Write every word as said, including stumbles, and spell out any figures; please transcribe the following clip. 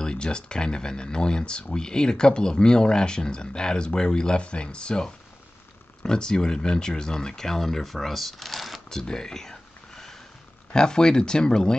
Just kind of an annoyance. We ate a couple of meal rations, and that is where we left things. So let's see what adventure is on the calendar for us today. Halfway to Timber Lane.